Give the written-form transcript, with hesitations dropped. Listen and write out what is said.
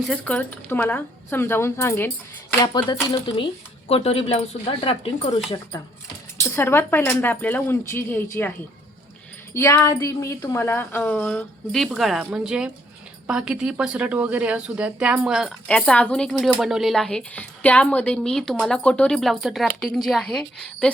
Princess cut तुम्हाला समजावून सांगेन. या पद्धतीनं तुम्ही कटोरी ब्लाऊजसुद्धा ड्राफ्टिंग करू शकता. तर सर्वात पहिल्यांदा आपल्याला उंची घ्यायची आहे. याआधी मी तुम्हाला डीप गळा म्हणजे पहा किती पसरट वगैरे असू द्या, याचा अजून एक व्हिडिओ बनवलेला आहे. त्यामध्ये मी तुम्हाला कटोरी ब्लाऊजचं ड्राफ्टिंग जे आहे ते.